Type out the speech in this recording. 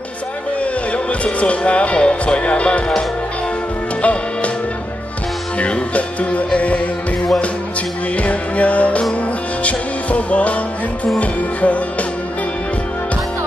ซ้ายมือยกมือสูงๆครับผมสวยงามมากครับ เอ้า อยู่กับตัวเองในวันที่เงียบเหงา ฉันเฝ้ามองเห็นผู้คน